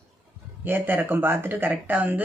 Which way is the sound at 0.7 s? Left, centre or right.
Right.